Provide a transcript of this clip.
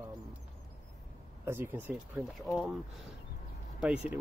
As you can see, it's pretty much on. Basically,